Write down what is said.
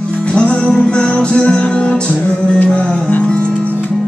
Climb a mountain and I turn around.